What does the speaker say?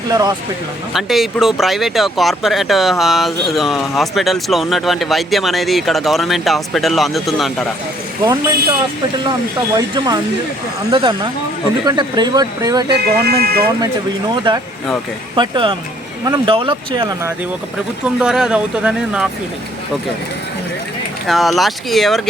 Hospital అన్న. అంటే ఇప్పుడు ప్రైవేట్ కార్పొరేట్ హాస్పిటల్స్లో ఉన్నటువంటి వైద్యం అనేది ఇక్కడ గవర్నమెంట్ హాస్పిటల్లో అందుతుందంటారా? గవర్నమెంట్ హాస్పిటల్లో అంత వైద్యం అందదన్న. ఎందుకంటే private ప్రైవేటే, government government, we know that. But మనం డెవలప్ చేయాలన్న, అది ఒక ప్రభుత్వం ద్వారా అది అవుతుందని నా ఫీలింగ్. ఓకే, లాస్ట్కి ఎవరు?